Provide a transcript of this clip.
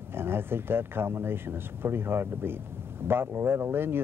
And I think that combination is pretty hard to beat. About Loretta Lynn, you